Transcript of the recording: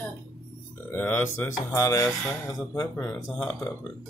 Yeah, that's a hot ass thing. That's a pepper. That's a hot pepper.